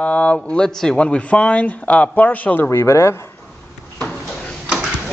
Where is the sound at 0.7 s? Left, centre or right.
Centre; by 2.7 s left.